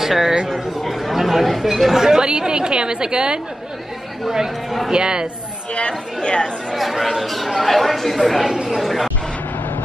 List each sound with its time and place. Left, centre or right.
0.0 s speech: centre
2.0 s a woman's voice: right
4.9 s a woman's voice: right
5.8 s speech: left
6.7 s speech: centre